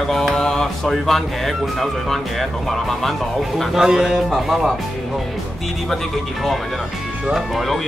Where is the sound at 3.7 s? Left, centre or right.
Centre.